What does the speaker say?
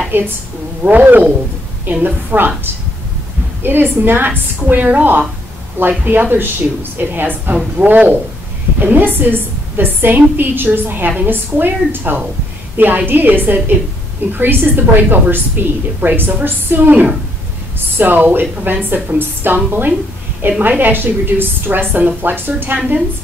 It's rolled in the front. It is not squared off like the other shoes. It has a roll. And this is the same features of having a squared toe. The idea is that it increases the breakover speed. It breaks over sooner. So it prevents it from stumbling. It might actually reduce stress on the flexor tendons.